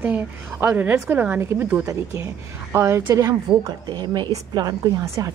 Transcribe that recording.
हैं। और रनर्स को लगाने के भी दो तरीके हैं और चलिए हम वो करते हैं। मैं इस प्लांट को यहाँ से।